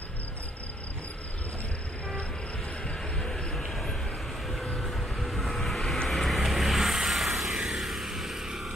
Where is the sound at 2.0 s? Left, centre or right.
Left.